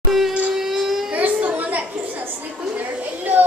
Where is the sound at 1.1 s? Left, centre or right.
Right.